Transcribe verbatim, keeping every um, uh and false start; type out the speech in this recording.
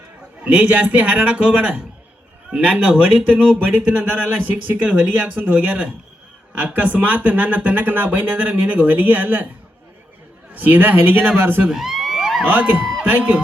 ನೀ ಜಾಸ್ತಿ ಹಾರಾಡಕ್ ಹೋಗ್ಬೇಡ. ನನ್ನ ಹೊಡಿತನು ಬಡಿತನು ಅಂದಾರಲ್ಲ, ಸಿಕ್ ಸಿಕ್ಕಲ್ಲಿ ಹೊಲಿಗೆ ಹಾಕ್ಸಂದ್ ಹೋಗ್ಯಾರ. ಅಕಸ್ಮಾತ್ ನನ್ನ ತನಕ ನಾ ಬೈನಿ ಅಂದ್ರೆ ನಿನಗೆ ಹೊಲಿಗೆ ಅಲ್ಲ, ಸೀದಾ ಹೊಲಿಗೆನ ಬಾರಿಸೋದು. Okay, thank you.